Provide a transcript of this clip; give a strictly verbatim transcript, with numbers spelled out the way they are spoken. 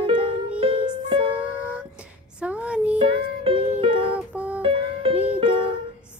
ध नि सा सा नि नि ध प नि ध।